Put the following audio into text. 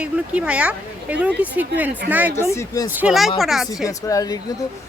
এগুলো কি ভাইয়া? এগুলো কি সিকোয়েন্স না একদম সিকোয়েন্স সেলাই করা আছে? সিকোয়েন্স করা। আর এগুলো কিন্তু।